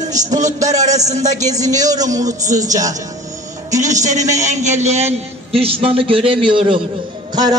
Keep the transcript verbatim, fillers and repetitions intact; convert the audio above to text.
Bulutlar arasında geziniyorum umutsuzca. Gülüşlerimi engelleyen düşmanı göremiyorum. Kara